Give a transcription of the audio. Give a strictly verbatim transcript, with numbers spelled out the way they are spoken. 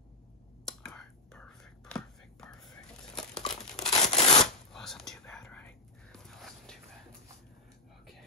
Alright, perfect, perfect, perfect. Wasn't too bad, right? That wasn't too bad. Okay.